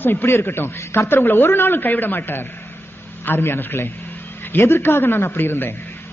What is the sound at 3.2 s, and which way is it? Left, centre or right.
A woman's voice, left.